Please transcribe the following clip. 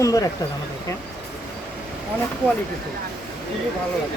সুন্দর একটা জামা দেখেন, অনেক কোয়ালিটিফুল, খুবই ভালো লাগে।